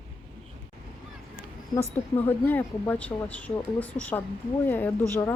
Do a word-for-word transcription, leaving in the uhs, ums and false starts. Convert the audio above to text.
Наступного дня я побачила, що лисушат двоє, я дуже рада.